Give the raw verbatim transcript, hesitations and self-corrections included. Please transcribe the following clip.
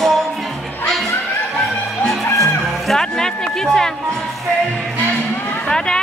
Flot, Mads Nikita. Sådan.